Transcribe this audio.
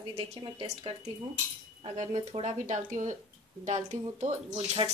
अभी देखिए मैं टेस्ट करती हूँ, अगर मैं थोड़ा भी डालती हूँ तो वो झट।